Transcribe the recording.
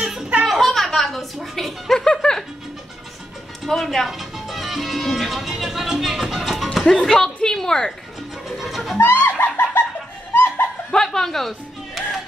Hold my bongos for me. Hold them down. This is called teamwork. Butt bongos.